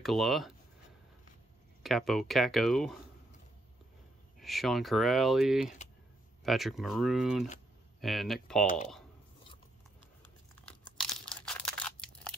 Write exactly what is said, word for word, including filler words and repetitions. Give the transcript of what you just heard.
Nicola, Kaapo Kakko, Sean Kuraly, Patrick Maroon, and Nick Paul.